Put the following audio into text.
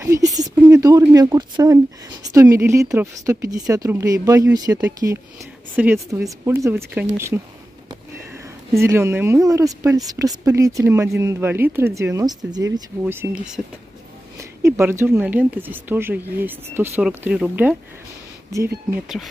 Вместе с помидорами, огурцами. 100 миллилитров, 150 рублей. Боюсь я такие средства использовать, конечно. Зеленое мыло с распылителем 1,2 литра, 99,80. И бордюрная лента здесь тоже есть. 143 рубля, 9 метров.